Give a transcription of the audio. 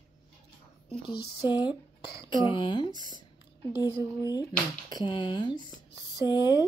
17. 15. 18. No, 15. 16.